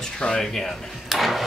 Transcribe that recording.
Let's try again.